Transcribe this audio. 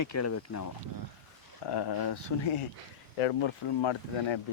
ಕೇಳಬೇಕು ನಾವು. ಸುನಿ 2-3 ಫಿಲ್ಮ್ ಮಾಡ್ತಿದ್ದಾನೆ.